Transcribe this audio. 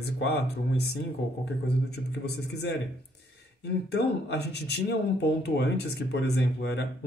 e 4, 1 e 5, ou qualquer coisa do tipo que vocês quiserem. Então, a gente tinha um ponto antes que, por exemplo, era